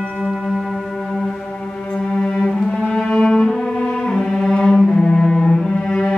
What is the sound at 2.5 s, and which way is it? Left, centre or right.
Cello, centre.